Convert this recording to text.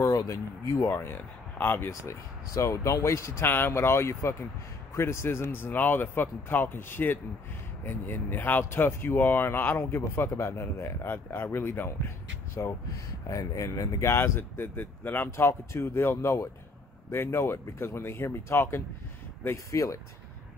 World than you are in, obviously. So don't waste your time with all your fucking criticisms and all the fucking talking shit and how tough you are. And I don't give a fuck about none of that. I really don't. So, and the guys that I'm talking to, they'll know it. They know it because when they hear me talking, they feel it.